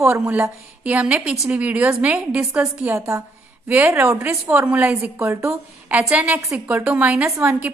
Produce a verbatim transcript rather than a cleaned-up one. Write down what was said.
Formula, ये हमने पिछली वीडियोस में डिस्कस किया था, where Rodrigues formula is equal to h n x equal to minus one की।